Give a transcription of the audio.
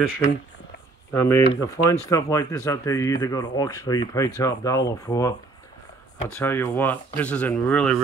I mean, to find stuff like this out there, you either go to auction or you pay top dollar for. I'll tell you what, this is in really,